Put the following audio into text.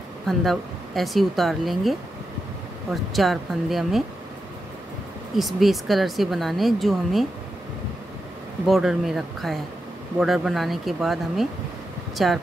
फंदा ऐसे उतार लेंगे और 4 फंदे हमें इस बेस कलर से बनाने जो हमें बॉर्डर में रखा है। बॉर्डर बनाने के बाद हमें 4।